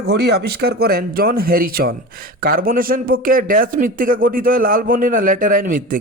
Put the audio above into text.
ঘড়ি আবিষ্কার করেন জন হ্যারিসন। কার্বনেশন প্রক্রিয়ায় ড্যাশ মৃত্তিকা গঠিত হয়, লাল বর্ণের না ল্যাটেরাইট মৃত্তিকা?